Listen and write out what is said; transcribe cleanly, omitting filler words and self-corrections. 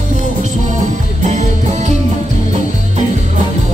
Tuoksuu, mietin kiihtyy.